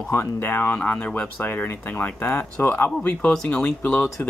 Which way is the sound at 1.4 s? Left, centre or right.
Left.